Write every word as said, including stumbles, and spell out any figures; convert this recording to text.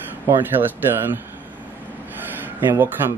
Or until it's done. And we'll come